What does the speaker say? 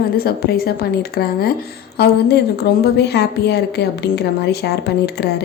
வந்து சர்ப்ரைஸாக பண்ணியிருக்கிறாங்க. அவர் வந்து எனக்கு ரொம்பவே ஹாப்பியாக இருக்குது அப்படிங்கிற மாதிரி ஷேர் பண்ணியிருக்கிறாரு.